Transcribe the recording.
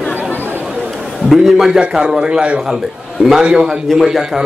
Du ñi ma jàkkaarloo rek laay waxal de, maa ngi wax ak ñi ma jàkkaarloo.